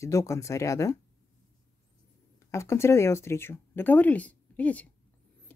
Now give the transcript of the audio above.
До конца ряда. А в конце ряда я вас встречу. Договорились? Видите?